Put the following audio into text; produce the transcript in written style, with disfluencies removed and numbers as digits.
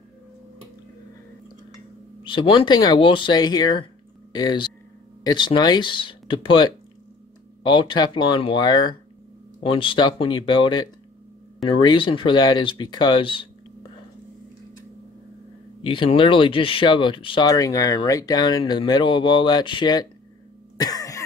So one thing I will say here is it's nice to put all Teflon wire on stuff when you build it. And the reason for that is because you can literally just shove a soldering iron right down into the middle of all that shit.